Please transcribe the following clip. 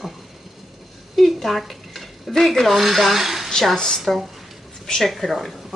I tak wygląda ciasto w przekroju.